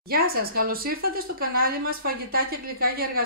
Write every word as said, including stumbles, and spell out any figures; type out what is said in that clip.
Γεια σας, καλώς ήρθατε στο κανάλι μας Φαγητά και Γλυκά για Εργαζόμενους.